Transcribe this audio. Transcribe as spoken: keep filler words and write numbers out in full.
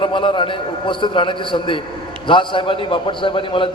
कार्यक्रमाला राहणे उपस्थित राहण्याची संधी झा साहेबांनी, बापट साहेबांनी मला.